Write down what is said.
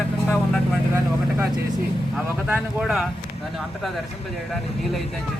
రకంగా ఉన్నటువంటి దాన్ని ఒకటిగా చేసి ఆ ఒకదాన్ని కూడా దాన్ని అంతటా దర్శింపజేయడానికి వీలైందని.